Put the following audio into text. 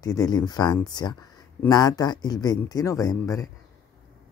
Dell'infanzia, nata il 20 novembre.